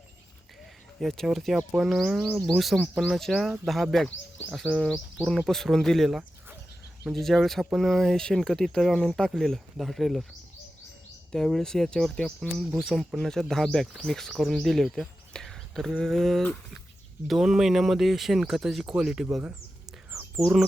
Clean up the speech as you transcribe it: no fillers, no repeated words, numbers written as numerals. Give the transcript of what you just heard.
याच्यावरती आपण भूसंपन्नाच्या 10 बॅग असं पूर्ण पसरून दिलेला. म्हणजे ज्यावेळेस आपण हे शेणखत इथं आणून टाकलेलं 10 ट्रेलर, त्यावेळेस याच्यावरती आपण भूसंपन्नाच्या 10 बॅग मिक्स करून दिल्या होत्या. तर 2 महिन्यामध्ये शेणखताची क्वालिटी बघा पूर्ण.